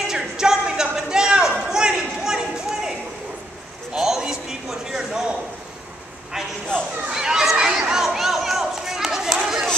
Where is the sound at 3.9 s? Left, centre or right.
Centre.